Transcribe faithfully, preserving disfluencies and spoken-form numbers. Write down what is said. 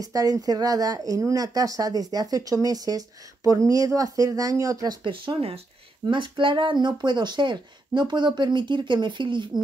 Estar encerrada en una casa desde hace ocho meses por miedo a hacer daño a otras personas. Más clara no puedo ser. No puedo permitir que mi